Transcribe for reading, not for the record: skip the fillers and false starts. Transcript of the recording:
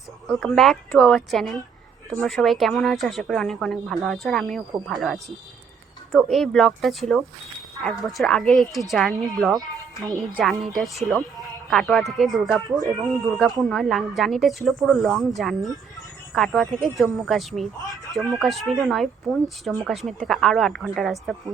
Welcome back to our channel. তোমরা সবাই কেমন আছো? আশা করি অনেক অনেক ভালো আছো, আর আমিও খুব ভালো আছি। তো এই ব্লগটা ছিল এক বছর আগের একটি জার্নি ব্লগ, এবং এই জার্নিটা ছিল কাটোয়া থেকে দুর্গাপুর, এবং দুর্গাপুর নয়, জার্নিটা ছিল পুরো লং জার্নি, কাটোয়া থেকে জম্মু কাশ্মীর, জম্মু কাশ্মীরও নয়, পুঞ্চ, জম্মু কাশ্মীর থেকে আরও 8 ঘন্টা রাস্তা।